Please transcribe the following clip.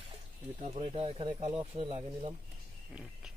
তারপরে এটা এখানে কালো অপশনে লাগিয়ে নিলাম।